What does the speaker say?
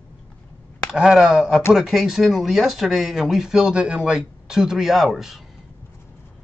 I put a case in yesterday and we filled it in like 2-3 hours.